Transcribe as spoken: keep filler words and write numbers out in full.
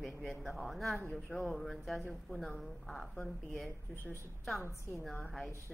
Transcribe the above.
圆圆的哈，那有时候人家就不能啊分别，就是是胀气呢还是。